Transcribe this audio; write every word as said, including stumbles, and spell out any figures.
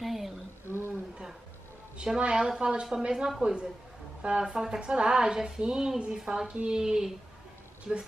Pra ela. Hum, tá. Chama ela e fala, tipo, a mesma coisa. Fala, fala que tá com saudade, afins, e fala que, que você